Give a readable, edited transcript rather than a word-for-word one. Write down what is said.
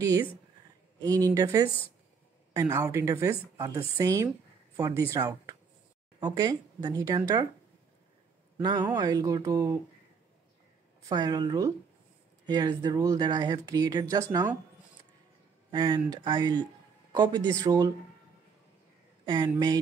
Is in interface and out interface are the same for this route. Okay, then hit enter. Now I will go to firewall rule. Here is the rule that I have created just now, and I will copy this rule and